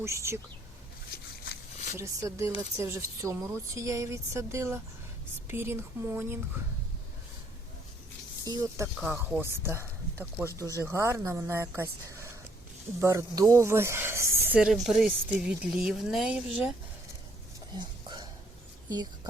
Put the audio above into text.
Кущик. Пересадила, це вже в цьому році я її відсадила. Спірінг Монінг. І отака хоста. Також дуже гарна, вона якась бордова, серебристий відлів в неї вже. Так. І